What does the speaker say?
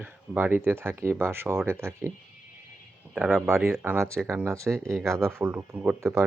বাড়িতে থাকি বা শহরে থাকি, তারা বাড়ির আনাচে কানাচে এই গাঁদা ফুল রোপণ করতে পারে।